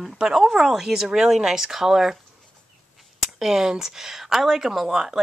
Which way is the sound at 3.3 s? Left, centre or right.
Centre.